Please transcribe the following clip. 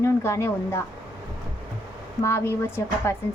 జెన్యూన్గానే ఉందా మా వ్యూవర్స్ యొక్క పర్సన్?